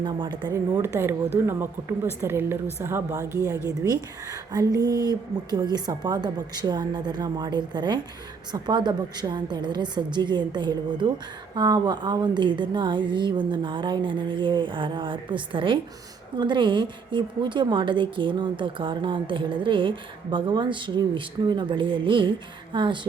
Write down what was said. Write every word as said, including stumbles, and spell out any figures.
ಮಾಡ್ತಾರೆ. ನೋಡ್ತಾ ಇರ್ಬೋದು, ನಮ್ಮ ಕುಟುಂಬಸ್ಥರೆಲ್ಲರೂ ಸಹ ಭಾಗಿಯಾಗಿದ್ವಿ. ಅಲ್ಲಿ ಮುಖ್ಯವಾಗಿ ಸಪಾದ ಭಕ್ಷ್ಯ ಅನ್ನೋದನ್ನು ಮಾಡಿರ್ತಾರೆ. ಸಪಾದ ಭಕ್ಷ್ಯ ಅಂತ ಹೇಳಿದ್ರೆ ಸಜ್ಜಿಗೆ ಅಂತ ಹೇಳ್ಬೋದು. ಆ ಆ ಒಂದು ಇದನ್ನು ಈ ಒಂದು ನಾರಾಯಣನಿಗೆ ಅರ್ಪಿಸ್ತಾರೆ. ಅಂದರೆ ಈ ಪೂಜೆ ಮಾಡೋದಕ್ಕೆ ಏನು ಅಂತ ಕಾರಣ ಅಂತ ಹೇಳಿದ್ರೆ, ಭಗವಾನ್ ಶ್ರೀ ವಿಷ್ಣುವಿನ ಬಳಿಯಲ್ಲಿ ಶ್ರೀ.